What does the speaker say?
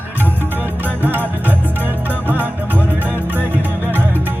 ठुमकत गाल, लचकत मान, मुरडत हिरव्या रानी.